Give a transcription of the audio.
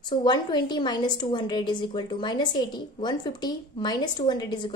So 120 minus 200 is equal to minus 80, 150 minus 200 is equal